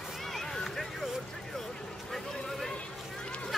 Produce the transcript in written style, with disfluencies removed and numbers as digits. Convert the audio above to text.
Take your own, take your own.